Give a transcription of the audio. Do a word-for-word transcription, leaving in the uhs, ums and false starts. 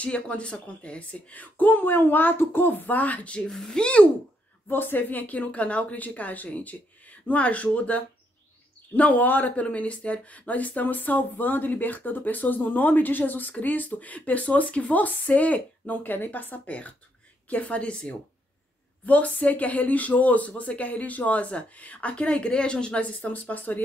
Quando isso acontece. Como é um ato covarde, vil, você vir aqui no canal criticar a gente. Não ajuda, não ora pelo ministério. Nós estamos salvando e libertando pessoas no nome de Jesus Cristo. Pessoas que você não quer nem passar perto, que é fariseu. Você que é religioso, você que é religiosa. Aqui na igreja onde nós estamos pastoreando,